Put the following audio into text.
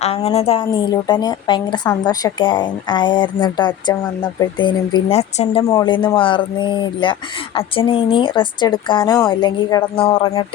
അങ്ങനെ ദാ നീലൂട്ടന് ഭയങ്കര സന്തോഷമൊക്കെ ആയായിരുന്നു കേട്ടോ അച്ഛൻ വന്നപ്പോഴത്തേനും. പിന്നെ അച്ഛന്റെ മോളിൽ നിന്ന് മാറുന്നേ ഇല്ല. അച്ഛന് ഇനി റെസ്റ്റ് എടുക്കാനോ അല്ലെങ്കിൽ കിടന്നോ ഉറങ്ങട്ടെ.